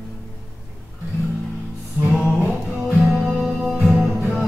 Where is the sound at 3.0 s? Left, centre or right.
Centre.